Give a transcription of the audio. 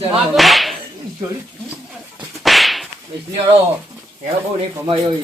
એટલે હેડો હેડો, બહુ નહીં ભમાયો.